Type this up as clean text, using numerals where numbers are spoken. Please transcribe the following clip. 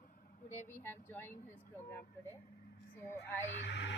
Today we have joined his program today. So I